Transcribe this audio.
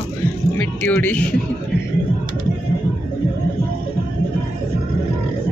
मिट्टी उड़ी।